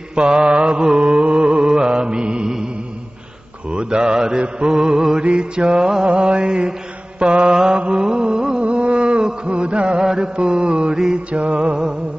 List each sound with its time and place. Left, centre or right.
0.1 s mantra: right
3.7 s mantra: centre
6.0 s mantra: right
7.5 s mantra: centre
8.1 s music: right
8.6 s a sound: right
9.5 s music: right
10.0 s mantra: centre
11.3 s mantra: right